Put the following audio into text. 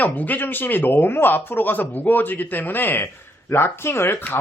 무게중심이 너무 앞으로 가서 무거워지기 때문에 락킹을